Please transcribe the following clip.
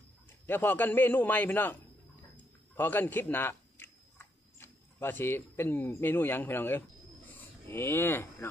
เดี๋ยวพ้อกันเมนูใหม่พี่น้อง พ้อกันคลิปหน้า ว่าสิเป็นเมนูหยังพี่น้องเอ้ย นี่พี่น้อง